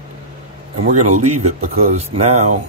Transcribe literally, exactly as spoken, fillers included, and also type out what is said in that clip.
And we're gonna leave it because now